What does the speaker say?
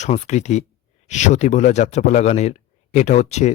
সংস্কৃতি সতীভোলা যাত্রাপালা গানের এটা হচ্ছে।